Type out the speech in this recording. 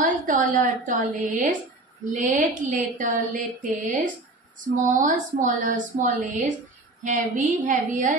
Taller, tallest, late, later, latest, small, smaller, smallest, heavy, heavier.